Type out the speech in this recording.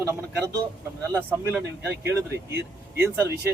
ನಮ್ಮನ್ನು ಕರೆದು ನಮ್ಮನ್ನೆಲ್ಲ ಸಮ್ಮಿಲನ ನೀವು ಕೇಳಿದ್ರಿ, ಏನ್ ಸರ್ ವಿಶೇಷ?